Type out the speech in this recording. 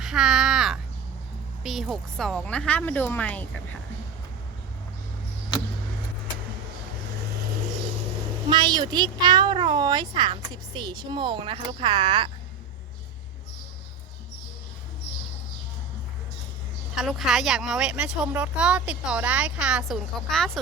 ค่ะ ปี 62 นะคะ มาดูไมล์กันค่ะ ไมล์อยู่ที่ 934 ชั่วโมงนะคะลูกค้า ถ้าลูกค้าอยากมาแวะมาชมรถก็ติดต่อได้ค่ะ 099